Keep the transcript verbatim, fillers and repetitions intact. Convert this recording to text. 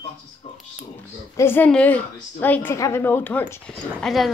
Butterscotch sauce. This is a new, like to have my old torch. I didn't.